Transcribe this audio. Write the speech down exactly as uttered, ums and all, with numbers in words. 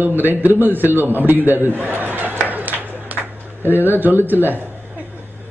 திருமதி செல்வம் அப்படிங்கிறாரு. அது ஏதாவது சொல்லுச்சுல்ல.